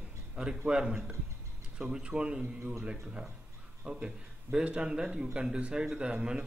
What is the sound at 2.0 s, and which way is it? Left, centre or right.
Speech, right.